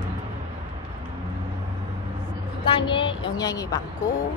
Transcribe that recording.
땅에 영양이 많고.